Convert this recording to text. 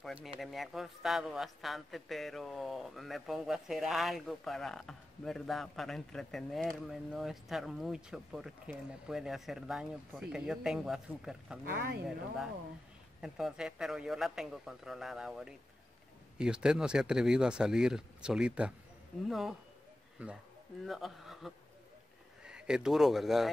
Pues mire, me ha costado bastante, pero me pongo a hacer algo para, ¿verdad? Para entretenerme, no estar mucho porque me puede hacer daño, porque yo tengo azúcar también, Ay, ¿verdad? No. Entonces, pero yo la tengo controlada ahorita. ¿Y usted no se ha atrevido a salir solita? No. No. No. Es duro, ¿verdad?